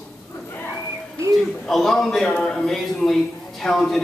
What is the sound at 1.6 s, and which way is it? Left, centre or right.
Speech, centre.